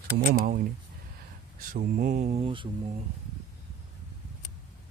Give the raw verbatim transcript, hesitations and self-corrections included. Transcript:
Sumo mau ini. Sumo, sumo.